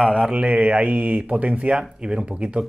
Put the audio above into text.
Darle ahí potencia y ver un poquito.